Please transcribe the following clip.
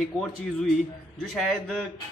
एक और चीज़ हुई जो शायद